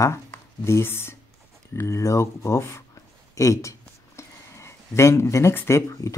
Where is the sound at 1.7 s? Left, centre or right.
Left.